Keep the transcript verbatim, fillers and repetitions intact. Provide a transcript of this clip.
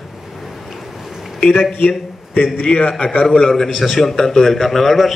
Era quien tendría a cargo la organización tanto del Carnaval.